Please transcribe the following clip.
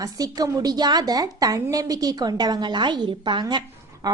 அசைக்க முடியாத தன்னம்பிக்கை கொண்டவங்களா இருப்பாங்க.